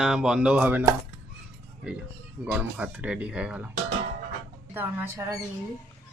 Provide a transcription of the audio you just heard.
বন্ধও হবে না। এই গরম ভাত রেডি হয়ে গেল। দানা ছাড়া নিয়ে।